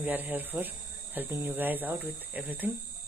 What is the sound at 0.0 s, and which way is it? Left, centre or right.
Speech, right.